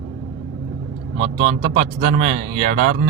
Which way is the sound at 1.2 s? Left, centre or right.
Right.